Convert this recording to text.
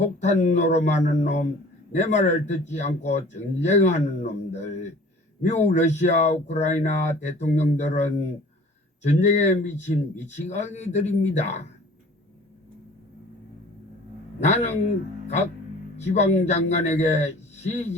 폭탄 노름하는 놈, 내 말을 듣지 않고 전쟁하는 놈들. 미국, 러시아, 우크라이나 대통령들은 전쟁에 미친 미치광이들입니다. 나는 각 지방장관에게.